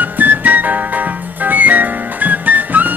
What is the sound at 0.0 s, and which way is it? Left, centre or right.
Music, right.